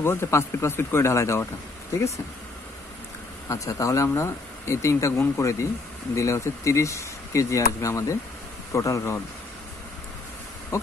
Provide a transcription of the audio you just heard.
যে 5 fit 5 fit করে ঢালাই দেওয়াটা, ঠিক আছে। আচ্ছা, তাহলে আমরা এই তিনটা গুণ করে দিই, দিলে হচ্ছে 30 কেজি আসবে আমাদের টোটাল রড। ওকে।